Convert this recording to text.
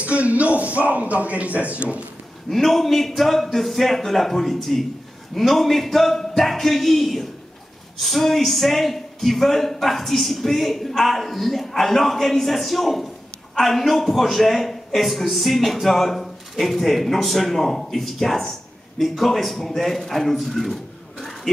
Que nos formes d'organisation, nos méthodes de faire de la politique, nos méthodes d'accueillir ceux et celles qui veulent participer à l'organisation, à nos projets, est-ce que ces méthodes étaient non seulement efficaces, mais correspondaient à nos idéaux?